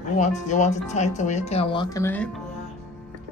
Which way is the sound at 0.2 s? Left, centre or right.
Left.